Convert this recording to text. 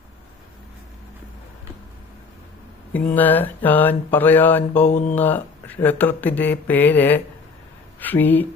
ഇന്ന് ഞാൻ പറയാൻ പോകുന്ന ക്ഷേത്രത്തിന്റെ പേര് ശ്രീ.